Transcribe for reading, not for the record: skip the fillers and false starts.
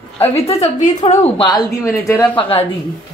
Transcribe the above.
अभी तो सब्जी थोड़ा उबाल दी मैंने, जरा पका दी।